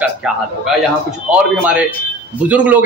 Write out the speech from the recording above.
का क्या हाल होगा। यहाँ कुछ और भी हमारे बुजुर्ग लोग।